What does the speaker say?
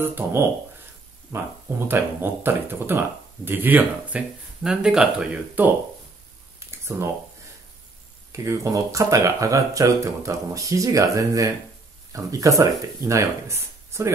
とも、重たいものを持ったりってことができるようになるんですね。なんでかというと、結局この肩が上がっちゃうってことは、この肘が全然生かされていないわけです。それが